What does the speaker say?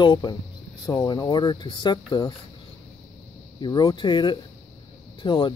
Open. So in order to set this, you rotate it till it